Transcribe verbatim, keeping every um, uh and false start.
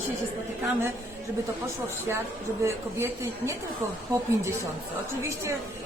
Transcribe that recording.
Dzisiaj się spotykamy, żeby to poszło w świat, żeby kobiety nie tylko po pięćdziesiątce, oczywiście.